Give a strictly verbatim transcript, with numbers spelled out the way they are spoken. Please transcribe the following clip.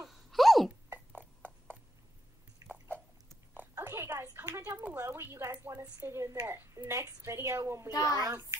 Who? Okay, guys, comment down below what you guys want us to do in the next video when we Guys.